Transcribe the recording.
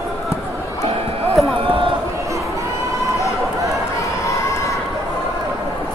Come on.